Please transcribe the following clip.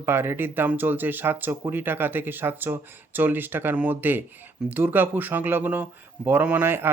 বা রেডির দাম চলছে 720 টাকা থেকে 740 টাকার মধ্যে। দুর্গাপুর সংলগ্ন বড়মানায়।